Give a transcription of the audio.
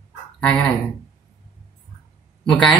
Hai cái này thôi. Một cái.